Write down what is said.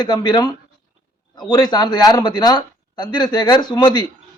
கம்பீரம் ஊரை சார்ந்த யாருன்னு பார்த்தீங்கன்னா சந்திரசேகர், சுமதி.